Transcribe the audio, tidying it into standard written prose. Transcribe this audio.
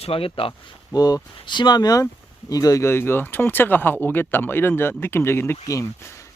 심하겠다. 뭐 심하면 이거 총체가 확 오겠다. 뭐 이런 느낌적인 느낌.